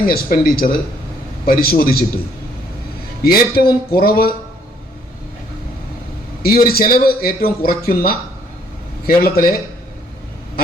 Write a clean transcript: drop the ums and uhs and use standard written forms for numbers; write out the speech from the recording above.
Expenditure പരിശോധിച്ചിട്ട് ഏറ്റവും കുറവ്, ഈ ഒരു ചെലവ് ഏറ്റവും കുറയ്ക്കുന്ന കേരളത്തിലെ.